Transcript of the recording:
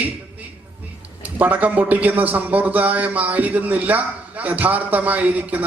പടക്കം പൊട്ടിക്കുന്ന സമ്പ്രദായമായിരുന്നില്ല യഥാർത്ഥമായിരിക്കുന്ന.